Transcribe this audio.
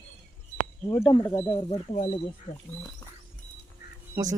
Road అమ్మట కదా, ఎవరు పడితే వాళ్ళే చేసుకుంటున్నారు. ముసలి.